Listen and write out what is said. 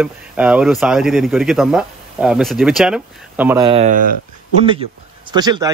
ഒരു സാഹചര്യം എനിക്ക് ഒരുക്കി തന്ന മിസ്റ്റർ ജിബിച്ചാനും നമ്മുടെ ഉണ്ണിക്കും സ്പെഷ്യൽ thanks.